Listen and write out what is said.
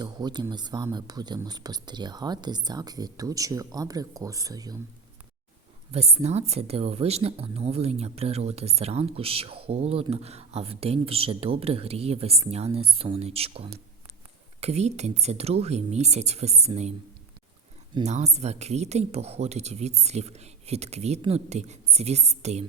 Сьогодні ми з вами будемо спостерігати за квітучою абрикосою. Весна – це дивовижне оновлення природи. Зранку ще холодно, а вдень вже добре гріє весняне сонечко. Квітень – це другий місяць весни. Назва квітень походить від слів відквітнути, цвісти.